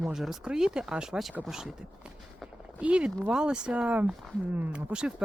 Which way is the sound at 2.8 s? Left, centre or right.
Right.